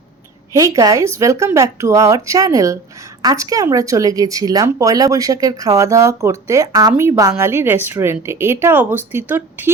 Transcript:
Hey guys, welcome back to our channel. আজকে আমরা চলে গেছিলাম পয়লা বৈশাখের খাওয়া দাওয়া করতে আমি বাঙালি রেস্টুরেন্টে। এটা অবস্থিত ঠিক